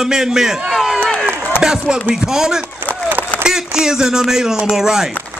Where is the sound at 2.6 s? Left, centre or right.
Right.